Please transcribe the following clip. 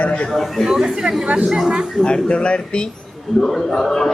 August 2 വർഷം എന്നാ? 1900.